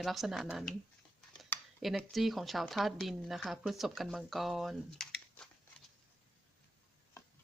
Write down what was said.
ลักษณะนั้น Energy ของชาวธาตุดินนะคะพฤษภกันมังกร